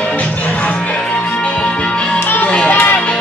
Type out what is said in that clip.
Yeah.